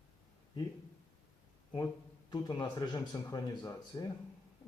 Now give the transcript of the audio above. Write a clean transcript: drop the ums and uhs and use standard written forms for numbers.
І от тут у нас режим синхронізації.